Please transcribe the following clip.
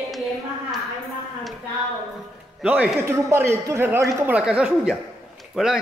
Y es más habitado. No, es que esto es un barriento cerrado así como la casa suya. Pues la